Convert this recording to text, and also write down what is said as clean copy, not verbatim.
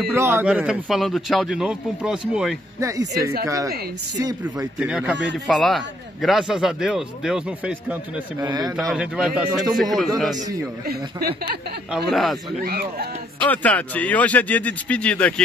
Brother. Agora estamos falando tchau de novo para um próximo oi. É isso aí, cara. Exatamente. Sempre vai ter, né? Que nem eu acabei de falar, graças a Deus, Deus não fez canto nesse mundo. Então a gente vai estar sempre Nós estamos se cruzando. rodando assim, ó. Abraço. Ô, Tati, e hoje é dia de despedida aqui.